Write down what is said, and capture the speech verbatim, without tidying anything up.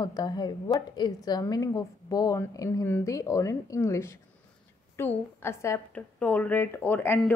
होता है। What is the meaning of borne in Hindi or in English? To accept, tolerate or endure.